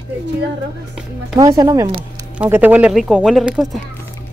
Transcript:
Chidas rojas y más. No, ese no, mi amor. Aunque te huele rico esta.